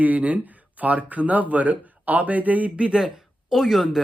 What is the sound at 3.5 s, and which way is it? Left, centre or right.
Speech, centre.